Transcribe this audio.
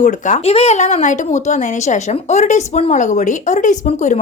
കൊടുക്കാം. ഇവയെല്ലാം നന്നായിട്ട് മൂത്ത് വന്നതിന് ശേഷം 1 ടീസ്പൂൺ മുളക് പൊടി, 1 ടീസ്പൂൺ കുരുമുളക്.